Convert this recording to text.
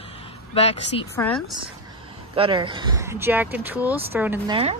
Back seat friends. Got our jack and tools thrown in there.